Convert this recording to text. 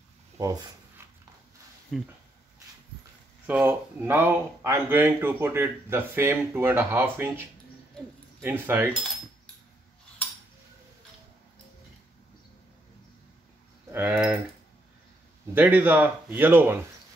Off. So now I'm going to put it the same 2.5 inch inside, and that is a yellow one.